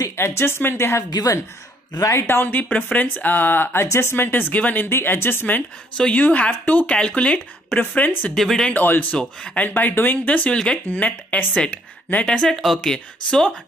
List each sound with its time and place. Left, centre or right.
0.2 s a woman's voice: left
1.1 s speech: left
2.2 s a woman's voice: left
5.9 s speech: centre
8.4 s speech: centre
8.6 s speech: left
9.1 s speech: centre
9.8 s speech: left
12.3 s speech: centre
12.5 s speech: centre
12.8 s speech: centre